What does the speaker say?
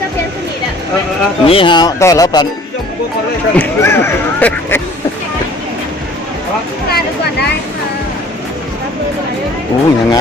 你好，到老板。 ดูก่อนได้ค่ะ โอ้ย ง